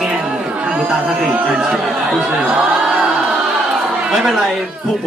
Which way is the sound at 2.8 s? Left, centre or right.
Centre.